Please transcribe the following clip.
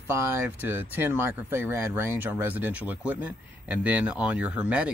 5 to 10 microfarad range on residential equipment, and then on your hermetic